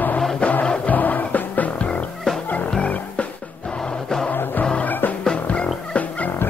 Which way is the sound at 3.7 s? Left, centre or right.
Centre.